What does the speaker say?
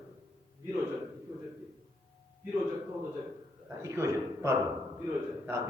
1 Ocak, 2 Ocak değil. 1 Ocak'ta olacak. Ha, 2 Ocak, pardon. 1 Ocak. Tamam.